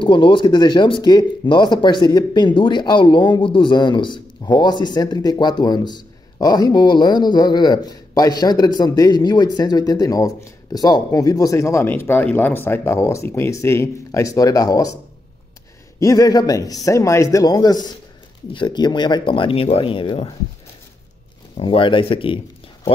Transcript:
Conosco e desejamos que nossa parceria pendure ao longo dos anos. Rossi, 134 anos. Ó, rimou, anos, paixão e tradição desde 1889. Pessoal, convido vocês novamente para ir lá no site da Rossi e conhecer, hein, a história da Rossi. E veja bem, sem mais delongas, isso aqui a mulher vai tomar de mim agora, viu? Vamos guardar isso aqui.